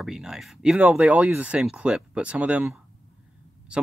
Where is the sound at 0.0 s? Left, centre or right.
Centre.